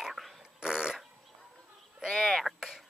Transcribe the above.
Eck.